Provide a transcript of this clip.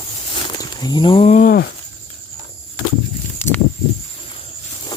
นี่เนาะ